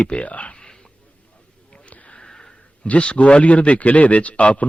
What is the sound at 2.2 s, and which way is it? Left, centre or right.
Sniff, centre.